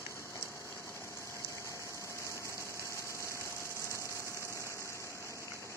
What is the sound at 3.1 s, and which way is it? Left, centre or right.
Engine, left.